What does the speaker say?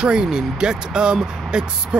Training, get expert.